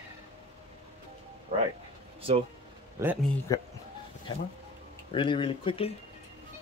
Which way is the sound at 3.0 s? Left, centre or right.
Centre.